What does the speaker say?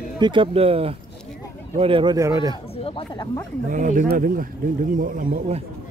Pick up the right there, right there, right there. Giữa có thể là mất không được. Đứng rồi, đứng rồi, đứng đứng mẫu làm mẫu này.